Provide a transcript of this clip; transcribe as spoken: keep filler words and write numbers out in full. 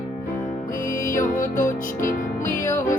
Ми його дочки, ми його.